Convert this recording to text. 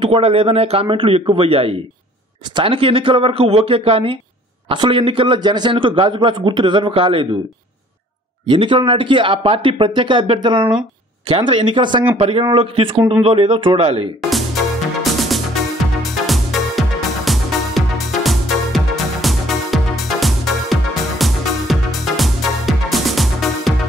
కూడా లేదనే కామెంట్లు ఎక్కువయ్యాయి. స్థానిక ఎన్నికల వరకు ఓకే, కానీ అసలు ఎన్నికల్లో జనసేనకు గాజు గ్లాసు గుర్తు రిజర్వ్ కాలేదు. ఎన్నికల నాటికి ఆ పార్టీ ప్రత్యేక అభ్యర్థులను కేంద్ర ఎన్నికల సంఘం పరిగణనలోకి తీసుకుంటుందో లేదో చూడాలి.